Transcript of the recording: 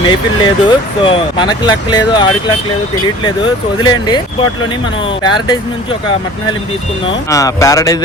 Maple లేదు. So మనకి luck లేదు, ఆడికి లక్ లేదు, తెలియట్లేదు. సో వదిలేయండి. స్పాట్ లోని మనం ప్యారడైజ్ నుంచి ఒక మటన్ హలీం తీసుకుందాం. ప్యారడైజ్.